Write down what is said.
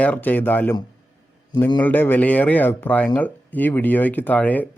ചെയ്താലും. നിങ്ങളുടെ വിലയേറിയ അഭിപ്രായങ്ങൾ ഈ വീഡിയോയ്ക്ക് താഴെ.